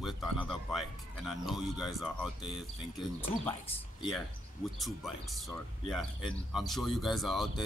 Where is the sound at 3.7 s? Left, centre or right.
Centre.